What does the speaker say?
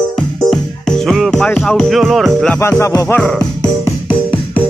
Zulpais Audio lur, 8 subwoofer.